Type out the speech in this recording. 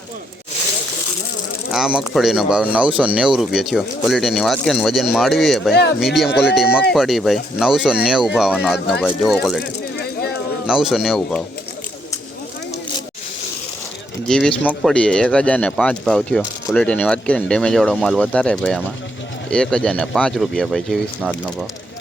આ મગફળીનો ભાવ 990 રૂપિયા થયો. ક્વોલિટીની વાત કરીએ ને, વજનમાં હળવી છે ભાઈ, મીડિયમ ક્વોલિટી મગફળી ભાઈ, 990 ભાવનો આજનો ભાઈ. જોવો ક્વોલિટી, 990 ભાવ. જી 20 મગફળી 1005 ભાવ થયો. ક્વોલિટીની વાત કરીએ ને, ડેમેજવાળો માલ વધારે ભાઈ આમાં. 1005 રૂપિયા ભાઈ જી 20નો આજનો ભાવ.